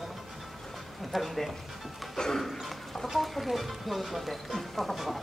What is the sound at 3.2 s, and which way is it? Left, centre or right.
Music, centre.